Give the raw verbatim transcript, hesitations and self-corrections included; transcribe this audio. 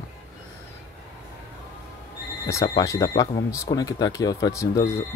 Essa parte da placa, vamos desconectar aqui, ó, o flatzinho das,